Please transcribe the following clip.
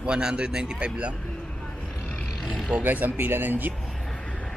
195 lang. Ayan po guys, ang pila ng jeep.